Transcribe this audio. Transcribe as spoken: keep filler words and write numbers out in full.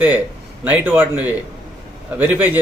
Night వాటిని verify.